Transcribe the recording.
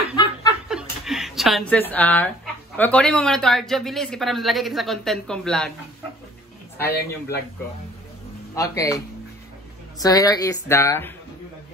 Chances are. O, kunin mo muna to, Arjo. Bilis, para malagay kita sa content kong vlog. Sayang yung vlog ko. Okay. So here is the